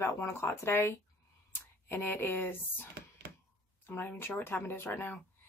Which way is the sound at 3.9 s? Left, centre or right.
Left.